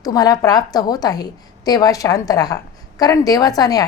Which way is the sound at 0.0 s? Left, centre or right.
Centre.